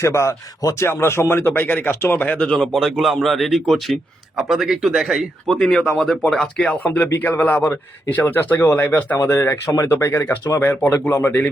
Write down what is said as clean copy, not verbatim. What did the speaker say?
বা হচ্ছে আমরা সম্মানিত পাইকারি কাস্টমার ভাইয়াদের জন্য প্রোডাক্টগুলো আমরা রেডি করছি। আপনাদেরকে একটু দেখাই প্রতিনিয়ত আমাদের পরে। আজকে আলহামদুলিল্লাহ বিকালবেলা আবার ইনশাআল্লাহ চেষ্টা করবো লাইভে আসতে। আমাদের এক সম্মানিত পাইকারি কাস্টমার ভাইয়ের প্রোডাক্টগুলো আমরা ডেলিভারি।